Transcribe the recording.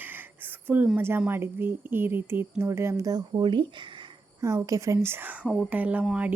Full ಮಜಾ ಮಾಡಿದ್ವಿ. ಈ ರೀತಿ ಇತ್ತು ನೋಡಿರಿ ನಮ್ದು ಹೋಳಿ. ಓಕೆ ಫ್ರೆಂಡ್ಸ್, ಊಟ ಎಲ್ಲ ಮಾಡಿ.